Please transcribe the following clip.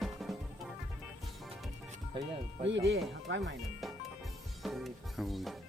นี่ดิ หักไว้ใหม่นั่น โอ้ย